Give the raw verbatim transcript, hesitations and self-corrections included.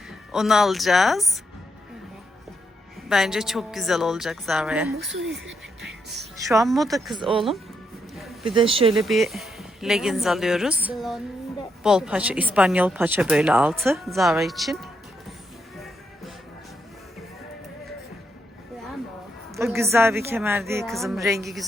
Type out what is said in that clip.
Onu alacağız. Bence çok güzel olacak Zara'ya. Şu an moda kız oğlum. Bir de şöyle bir leggings alıyoruz. Blonde. Bol paça, İspanyol paça böyle altı Zara için. O güzel bir kemer değil kızım. Rengi güzel.